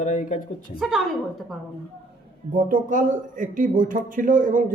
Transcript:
তারা এই কাজ করছেন? সেটা আমি বলতে পারবো না। গতকাল একটি বৈঠক ছিল এবং।